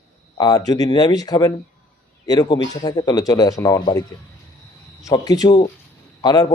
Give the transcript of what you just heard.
আর যদি নিরামিষ খাবেন এরকম ইচ্ছা থাকে তাহলে চলে আসুন আমার বাড়িতে। সব কিছু আনার।